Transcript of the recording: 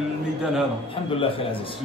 الميدان هذا؟ الحمد لله أخي العزيز.